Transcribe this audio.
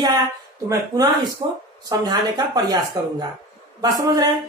आया तो मैं पुनः इसको समझाने का प्रयास करूंगा। बात समझ रहे हैं?